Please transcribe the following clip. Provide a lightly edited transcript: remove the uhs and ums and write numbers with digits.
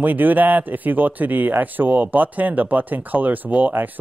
We do that, if you go to the actual button, the button colors will actually